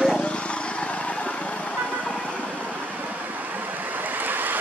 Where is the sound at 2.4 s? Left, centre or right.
Right.